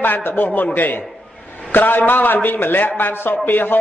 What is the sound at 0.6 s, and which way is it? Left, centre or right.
A man's voice, left.